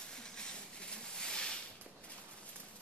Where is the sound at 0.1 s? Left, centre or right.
Centre.